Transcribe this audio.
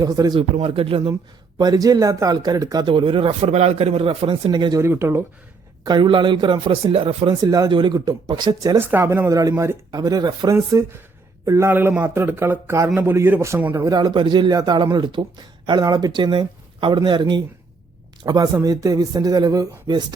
Grocery super മാർക്കറ്റിലൊന്നും പരിചയമില്ലാത്ത ആൾക്കാർ എടുക്കാത്ത പോലെ ഒരു പല ആൾക്കാരും ഒരു റെഫറൻസ് ഉണ്ടെങ്കിൽ ജോലി കിട്ടുള്ളൂ. കഴിവുള്ള ആളുകൾക്ക് റെഫറൻസ് ഇല്ലാതെ ജോലി കിട്ടും. പക്ഷെ ചില സ്ഥാപന മുതലാളിമാർ അവർ റെഫറൻസ് ഉള്ള ആളുകളെ മാത്രം എടുക്കാനുള്ള കാരണം പോലും ഈ ഒരു പ്രശ്നം കൊണ്ടാണ്. ഒരാൾ പരിചയമില്ലാത്ത ആളെ നമ്മൾ എടുത്തു, അയാൾ നാളെ പിറ്റേന്ന് അവിടുന്ന് ഇറങ്ങി, അപ്പോൾ ആ സമയത്ത് വിസന്റെ ചിലവ് വേസ്റ്റ്.